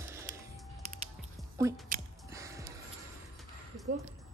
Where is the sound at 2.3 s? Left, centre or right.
Centre.